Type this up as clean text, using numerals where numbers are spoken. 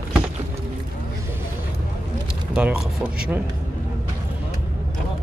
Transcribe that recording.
Дарои қафо ручной.